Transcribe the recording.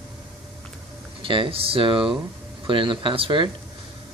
Okay, so put in the password.